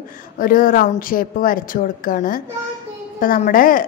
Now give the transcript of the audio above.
ഒരു round shape വരച്ചു കൊടുക്കുകയാണ്. അപ്പോൾ നമ്മുടെ